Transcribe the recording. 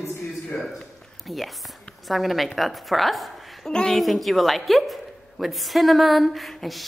Yes. So I'm gonna make that for us. And do you think you will like it? With cinnamon and